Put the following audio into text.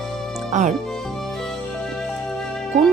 আর কোন